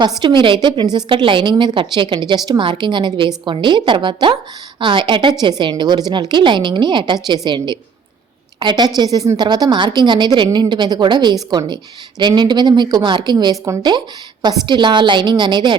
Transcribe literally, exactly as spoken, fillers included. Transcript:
First మీరైతే princess cut lining మీద cut చేయకండి, జస్ట్ మార్కింగ్ అనేది వేసుకోండి. తర్వాత అటాచ్ చేసేయండి, ఒరిజినల్కి లైనింగ్ని అటాచ్ చేసేయండి. అటాచ్ చేసేసిన తర్వాత మార్కింగ్ అనేది రెండింటి మీద కూడా వేసుకోండి. రెండింటి మీద మీకు మార్కింగ్ వేసుకుంటే ఫస్ట్ ఇలా లైనింగ్ అనేది.